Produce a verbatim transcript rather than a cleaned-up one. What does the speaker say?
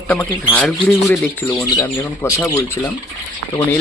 আমাকে ঘাড় ঘুরে ঘুরে দেখছিল বন্ধুরা, আমি যখন কথা বলছিলাম তখন। এই।